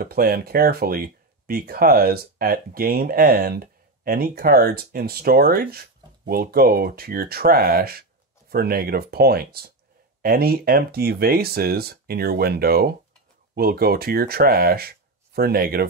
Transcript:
To plan carefully, because at game end, any cards in storage will go to your trash for negative points. Any empty vases in your window will go to your trash for negative.